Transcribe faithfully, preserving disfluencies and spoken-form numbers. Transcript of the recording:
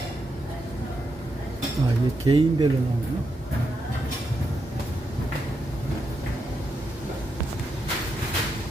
아, 이게 개인별로 나오구나.